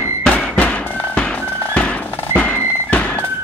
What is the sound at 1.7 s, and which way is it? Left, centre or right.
Music, left.